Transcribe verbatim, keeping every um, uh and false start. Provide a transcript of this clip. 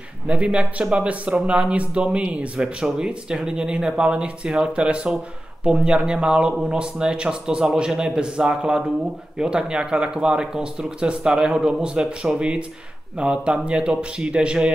Nevím, jak třeba ve srovnání s domy z Vepřovic, těch hliněných nepálených cihel, které jsou poměrně málo únosné, často založené bez základů, jo, tak nějaká taková rekonstrukce starého domu z Vepřovic, tam mně to přijde, že je.